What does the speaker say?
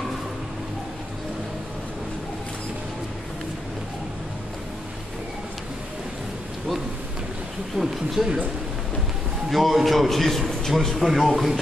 숙소는 춘천인가? 요, 저, 직원 숙소는 요.